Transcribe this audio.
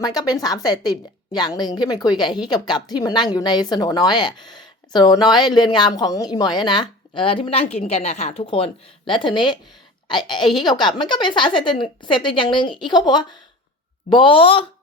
มันก็เป็นสารเสพติดอย่างหนึ่งที่มันคุยกับไอ้ฮีกับที่มันนั่งอยู่ในสโหนน้อยอะสโหนน้อยเรือนงามของอีหมอยอะนะเออที่มันนั่งกินกันนะคะทุกคน และทีนี้ ไอ้ฮีกับมันก็เป็นสารเสพติดอย่างหนึ่งอีเขาบอกว่า โบ